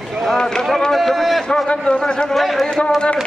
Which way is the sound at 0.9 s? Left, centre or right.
Centre.